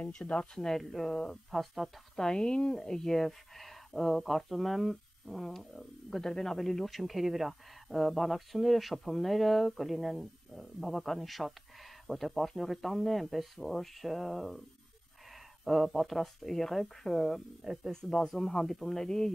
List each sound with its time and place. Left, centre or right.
0.2 s speech: left
0.6 s speech: centre
1.5 s speech: centre
2.1 s speech: centre
17.9 s speech: centre